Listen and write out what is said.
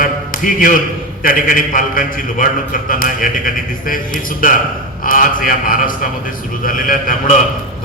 Fee घेऊन त्या ठिकाणी पालकांची लुबाडणूक करताना या ठिकाणी दिसते. ही सुद्धा आज या महाराष्ट्रामध्ये सुरू झालेल्या आहे. त्यामुळं.